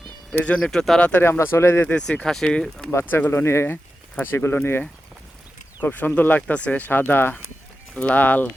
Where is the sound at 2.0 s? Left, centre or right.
Centre.